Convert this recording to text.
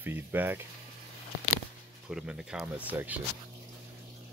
Feedback, put them in the comment section.